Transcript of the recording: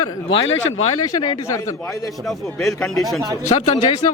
Violation ఏంటి sir తను? Violation of bail conditions. Sir, తను చేసిన.